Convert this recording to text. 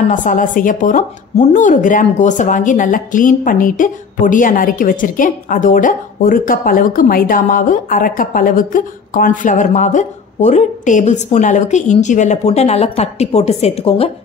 மசாலா செய்ய போகிறோம். 300 கிராம் கோஸை வாங்கி நல்லா க்ளீன் பண்ணிட்டு பொடியாக நறுக்கி வச்சுருக்கேன். அதோட 1 கப் அளவுக்கு மைதா மாவு, அரை கப் அளவுக்கு கார்ன்ஃப்ளவர் மாவு, 1 டேபிள் ஸ்பூன் அளவுக்கு இஞ்சி வெள்ளை பூண்டை நல்லா தட்டி போட்டு சேர்த்துக்கோங்க.